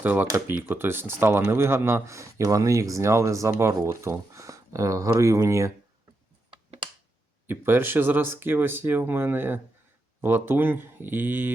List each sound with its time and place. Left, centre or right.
0.0 s speech: right
7.4 s speech: right